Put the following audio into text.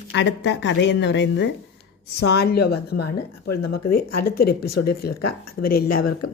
അടുത്ത കഥയെന്ന് പറയുന്നത് സാൽവധമാണ്. അപ്പോൾ നമുക്കിത് അടുത്തൊരു എപ്പിസോഡിൽ കേൾക്കാം. അതുവരെ എല്ലാവർക്കും.